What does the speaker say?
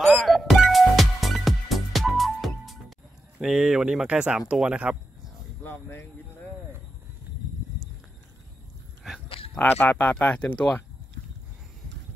ไป นี่วันนี้มาแค่3ตัวนะครับ อีกรอบนึงบินเลย ไปไปไปไปเต็มตัว